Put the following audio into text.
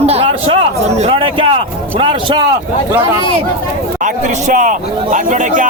1500 15 টাকা, 1500, 3800, 8 টাকা।